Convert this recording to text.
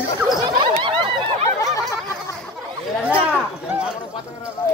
என்ன?